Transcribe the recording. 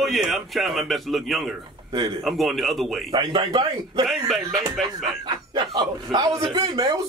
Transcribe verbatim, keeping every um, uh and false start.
Oh, yeah, I'm trying my best to look younger. There it is. I'm going the other way. Bang, bang, bang. Bang, bang, bang, bang, bang. Yo, how has it been, man? What's